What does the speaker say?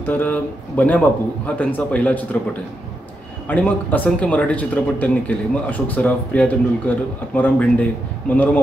तर बन्या बापू हा त्यांचा पहिला चित्रपट आहे. आणि मग असंख्य मराठी चित्रपट त्यांनी केले. मग अशोक सराफ, प्रिया तेंडुलकर, आत्माराम भेंडे, मनोरमा.